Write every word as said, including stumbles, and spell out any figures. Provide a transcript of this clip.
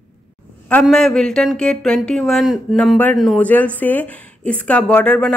अब मैं विल्टन के इक्कीस नंबर नोजल से इसका बॉर्डर बना।